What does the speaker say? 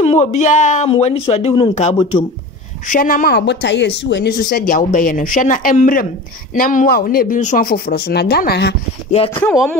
Mma obiara ma w'ani so adehunu nkaa bɔtɔm. Hwɛ na ma ɔbotaeɛ esi w'ani so sɛ deɛ wobɛyɛ no, hwɛ na mmerɛm na mmoa wo na ebi nso afoforɔ so. Na Ghana ha, yɛka wɔn.